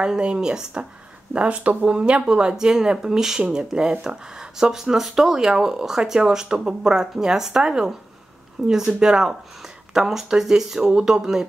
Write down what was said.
Место, да, чтобы у меня было отдельное помещение для этого. Собственно, стол я хотела, чтобы брат не оставил, не забирал, потому что здесь удобные.